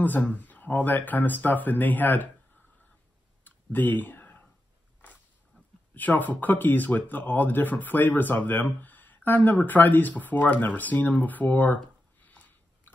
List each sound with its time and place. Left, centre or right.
0.0 s speech: left
3.4 s clicking: left
5.9 s speech: left
12.3 s a sound: left